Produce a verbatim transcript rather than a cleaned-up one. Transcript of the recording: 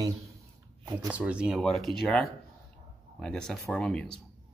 Compressorzinho agora aqui de ar, mas dessa forma mesmo.